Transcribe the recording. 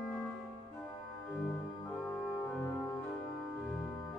(no speech)